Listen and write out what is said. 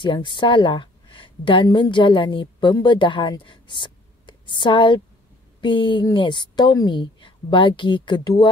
Yang salah dan menjalani pembedahan salpingektomi bagi kedua.